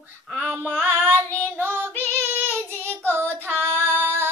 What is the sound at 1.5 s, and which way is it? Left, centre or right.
Female singing, right.